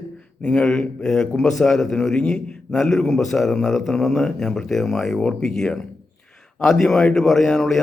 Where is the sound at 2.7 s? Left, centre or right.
Centre.